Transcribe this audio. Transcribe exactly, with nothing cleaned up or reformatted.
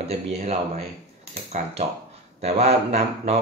มันจะมีให้เราไหมจากการเจาะ แต่ว่าน้ำน้อง